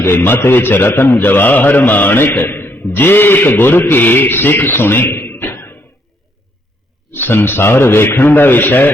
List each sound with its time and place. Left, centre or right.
0.0 s a man's voice: left
7.1 s a man's voice: left